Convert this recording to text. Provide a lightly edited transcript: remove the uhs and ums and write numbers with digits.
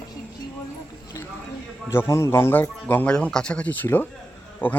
যখন গঙ্গা যখন কাছাকাছি ছিল ওখানে।